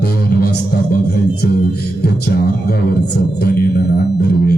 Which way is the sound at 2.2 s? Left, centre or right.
Left.